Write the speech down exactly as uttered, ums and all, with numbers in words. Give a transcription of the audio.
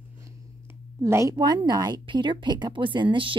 Late one night, Peter Pickup was in the shed.